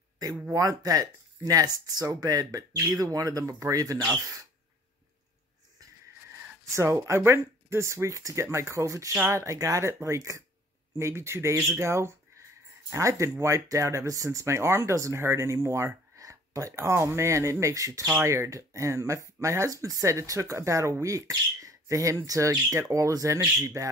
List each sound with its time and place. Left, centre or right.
0.5 s speech: right
6.7 s speech: right